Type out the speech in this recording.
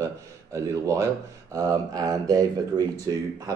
a little while, and they've agreed to have